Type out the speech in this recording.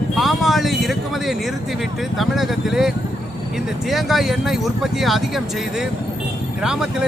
Palm oil இறக்குமதியை நிறுத்திவிட்டு தமிழகத்திலே இந்த தேங்காய் எண்ணெய் உற்பத்தியை அதிகம் செய்து கிராமத்தில்.